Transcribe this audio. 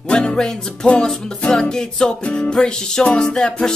When it rains, it pours, when the floodgates open, brace your shores, that pressure.